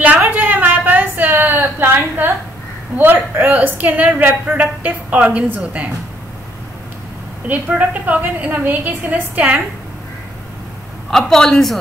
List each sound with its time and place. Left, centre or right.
0.3 s a sound: right
3.0 s a woman's voice: right
7.4 s a woman's voice: right
11.1 s a man's voice: centre